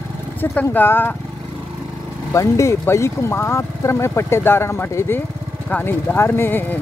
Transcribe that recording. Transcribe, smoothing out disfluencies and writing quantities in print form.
ఖచ్చితంగా బండి బైక్ మాత్రమే పట్టే దారి అనమాట ఇది. కానీ ఈ దారిని